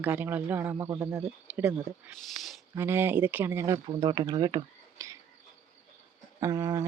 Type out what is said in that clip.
കാര്യങ്ങളെല്ലാമാണ് അമ്മ കൊണ്ടുവന്നത് ഇടുന്നത്. അങ്ങനെ ഇതൊക്കെയാണ് ഞങ്ങളുടെ പൂന്തോട്ടങ്ങൾ കേട്ടോ.